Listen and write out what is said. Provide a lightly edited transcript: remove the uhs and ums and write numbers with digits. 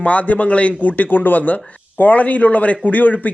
മാധ്യമങ്ങളെയും കൂട്ടിക്കൊണ്ടുവന്ന് കോളനിയിലുള്ളവരെ കുടിയൊഴിപ്പിക്കാൻ.